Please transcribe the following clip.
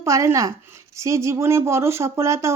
পারে না, সে জীবনে বড় সফলতা।